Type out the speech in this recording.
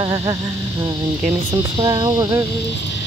And give me some flowers.